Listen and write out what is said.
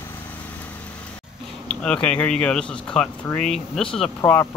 Okay, here you go. This is cut 3. And this is a proper